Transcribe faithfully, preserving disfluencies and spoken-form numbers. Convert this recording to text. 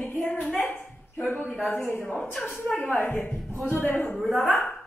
이렇게 했는데 결국에 나중에 이제 막 엄청 신나게 막 이렇게 고조되면서 놀다가.